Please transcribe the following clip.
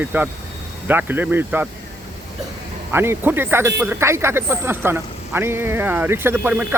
मिळतात, दाखले मिळतात आणि खोटे कागदपत्र, काही कागदपत्र नसताना आणि रिक्षाचं परमिट.